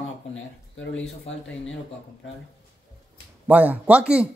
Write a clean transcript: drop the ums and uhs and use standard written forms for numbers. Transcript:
Vamos a poner, pero le hizo falta dinero para comprarlo. Vaya, Cuaqui.